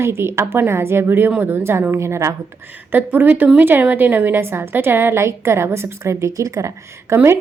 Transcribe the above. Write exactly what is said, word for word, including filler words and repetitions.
माहिती आपण आज या व्हिडिओमधून जाणून घेणार आहोत. तत्पूर्वी तुम्ही चॅनलमध्ये नवीन असाल तर चॅनल लाईक करा व सबस्क्राईब देखील करा. कमेंट.